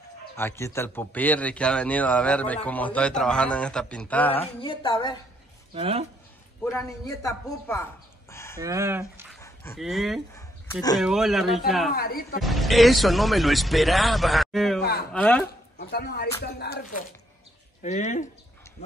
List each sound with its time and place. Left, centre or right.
0.4 s a man's voice: centre
5.8 s speech: centre
6.6 s a man's voice: centre
8.5 s speech: centre
9.1 s dog: centre
9.4 s speech: centre
11.0 s a man's voice: centre
11.9 s speech: left
12.4 s a man's voice: centre
14.8 s speech: left
15.1 s a man's voice: centre
15.9 s speech: left
17.8 s speech: left